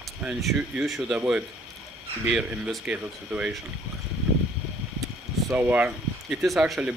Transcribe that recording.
And you should avoid beer in this case of situation. So it is actually